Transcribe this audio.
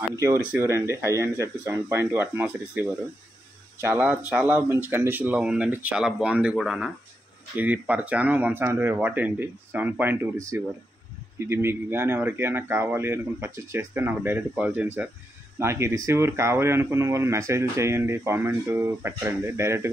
అంకేఓ receiver అండి, high end set 7.2 Atmos receiver. చాలా చాలా మంచి కండిషన్లో ఉందండి, చాలా బాగుంది కూడా. ఇది per channel 175 what అండి, 7.2 రిసీవర్. ఇది మీకు కానీ ఎవరికైనా కావాలి అనుకుని పర్చేస్ చేస్తే నాకు డైరెక్ట్ కాల్ చేయండి సార్. నాకు ఈ రిసీవర్ కావాలి అనుకున్న వాళ్ళు మెసేజ్లు చేయండి, కామెంట్ పెట్టండి డైరెక్ట్గా.